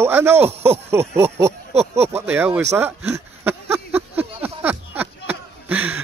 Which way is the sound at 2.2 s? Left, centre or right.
Centre.